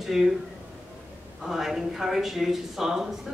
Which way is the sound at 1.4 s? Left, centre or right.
Centre.